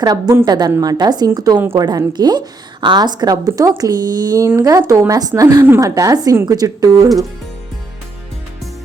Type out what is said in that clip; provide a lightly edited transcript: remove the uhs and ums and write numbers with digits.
Scrub ఉంటుంది అనమాట sync తోముకోవడానికి. ఆ స్క్రబ్తో క్లీన్గా తోమేస్తున్నాను అనమాట సింక్ చుట్టూరు.